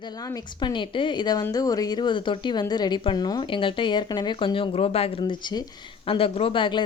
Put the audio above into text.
இதெல்லாம் மிக்ஸ் பண்ணிவிட்டு இதை வந்து ஒரு 20 தொட்டி வந்து ரெடி பண்ணோம். எங்கள்கிட்ட ஏற்கனவே கொஞ்சம் க்ரோ பேக் இருந்துச்சு. அந்த க்ரோ பேக்கில்.